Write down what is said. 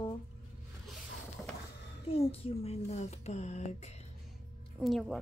Thank you, my love bug. You're welcome.